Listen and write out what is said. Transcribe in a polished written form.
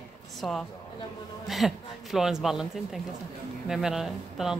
Sa Florence Valentin tänkte jag säga. Men jag menar den andra.